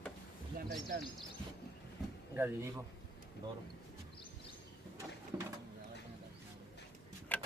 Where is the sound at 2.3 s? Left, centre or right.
Centre.